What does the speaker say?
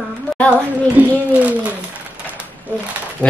Bawah nih gini nih.